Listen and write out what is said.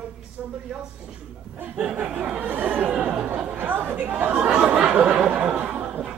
Might be somebody else's true love.